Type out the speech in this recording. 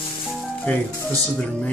Okay, this is the remainder.